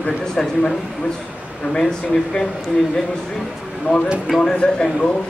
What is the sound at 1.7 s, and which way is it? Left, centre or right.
Speech, centre.